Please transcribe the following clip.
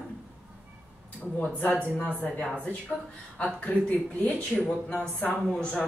Вот, сзади на завязочках, открытые плечи, вот на самую жару.